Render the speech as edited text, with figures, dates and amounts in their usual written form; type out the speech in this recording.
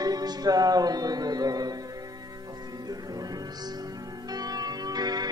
Down the river of heroes.